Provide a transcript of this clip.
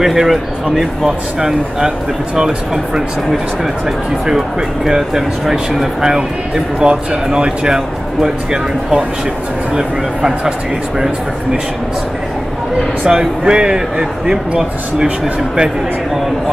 We're here on the Imprivata stand at the Vitalis conference, and we're just going to take you through a quick demonstration of how Imprivata and iGel work together in partnership to deliver a fantastic experience for clinicians. So the Imprivata solution is embedded on